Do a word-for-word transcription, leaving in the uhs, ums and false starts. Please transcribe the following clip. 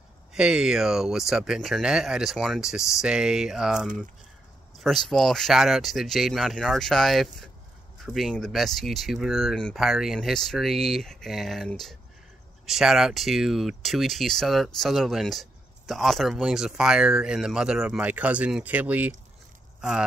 Hey, yo, what's up, Internet? I just wanted to say, um, first of all, shout out to the Jade Mountain Archive for being the best YouTuber in Pyrian history, and shout out to Tui T. Sutherland, the author of Wings of Fire and the mother of my cousin, Kibley. Uh,